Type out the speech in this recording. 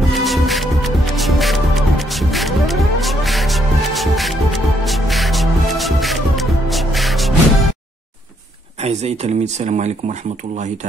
أعزائي التلاميذ، السلام عليكم ورحمة الله.